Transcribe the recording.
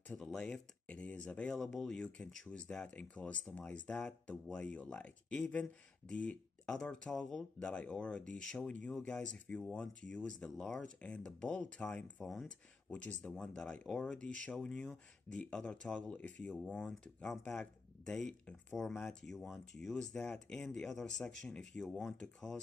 To the left, it is available. You can choose that and customize that the way you like. Even the other toggle that I already shown you guys, if you want to use the large and the bold time font, which is the one that I already shown you. The other toggle, if you want to compact date and format, you want to use that. In the other section, if you want to